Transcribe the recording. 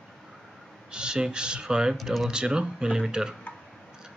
6500 millimeter.